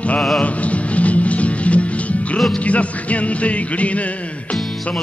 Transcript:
Grudki zaschniętej gliny, co.